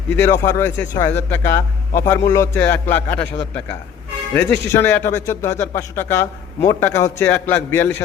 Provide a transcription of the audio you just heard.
ঈদের অফার রয়েছে 6,000 টাকা। অফার মূল্য হচ্ছে 1,28,000 টাকা। রেজিস্ট্রেশনে অ্যাড হবে 14,500 টাকা। মোট টাকা হচ্ছে 1,42,000।